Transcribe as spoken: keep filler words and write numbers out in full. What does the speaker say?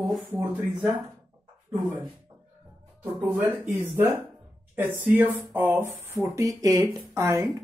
Four three za twelve. तो twelve is the H C F of forty eight and.